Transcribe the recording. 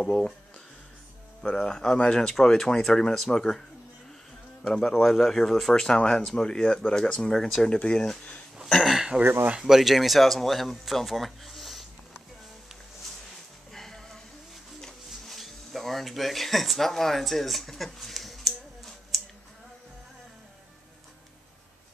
Bowl. But I imagine it's probably a 20-30 minute smoker. But I'm about to light it up here for the first time. I hadn't smoked it yet, but I got some American Serendipity in it. Over here at my buddy Jamie's house. I'm gonna let him film for me. The orange Bic. It's not mine, it's his.